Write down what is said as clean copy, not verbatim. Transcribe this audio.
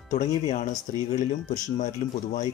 തുടങ്ങിയവയാണ് സ്ത്രീകളിലും പുരുഷന്മാരിലും പൊതുവായി.